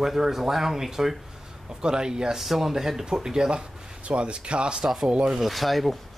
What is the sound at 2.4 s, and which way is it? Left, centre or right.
Speech, centre.